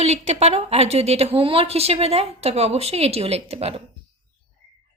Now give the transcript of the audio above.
লিখতে পারো, আর যদি এটা হোমওয়ার্ক হিসেবে দেয় তবে অবশ্যই এটিও লিখতে পারো।